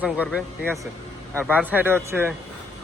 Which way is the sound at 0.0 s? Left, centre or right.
Centre.